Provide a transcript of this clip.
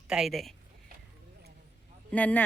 ಇದೆ. ನನ್ನ.